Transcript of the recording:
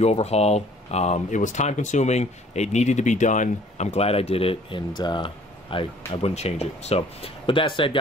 Overhaul. It was time consuming. It needed to be done. I'm glad I did it, and I wouldn't change it. So with that said,